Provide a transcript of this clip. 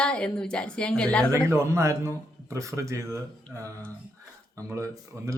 എന്ന് വിചാരിച്ച് ഞങ്ങൾക്ക് എല്ലാവർക്കും ഏതെങ്കിലും ഒന്നായിരുന്നു പ്രിഫർ ചെയ്തത്. നമ്മൾ ഒന്നിൽ.